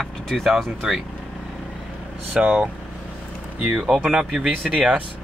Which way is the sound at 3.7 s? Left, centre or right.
Centre.